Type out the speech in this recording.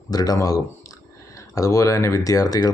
ദൃഢമാകും. അതുപോലെ തന്നെ വിദ്യാർത്ഥികൾ.